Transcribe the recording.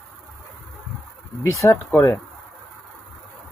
বিষাদ করে।